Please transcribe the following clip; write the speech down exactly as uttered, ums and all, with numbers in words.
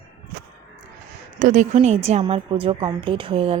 তো দেখুন, এই যে আমার পুজো কমপ্লিট হয়ে গেল।